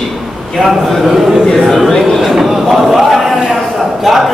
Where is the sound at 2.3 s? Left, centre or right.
Centre.